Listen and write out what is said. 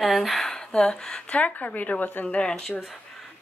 And the tarot card reader was in there, and she was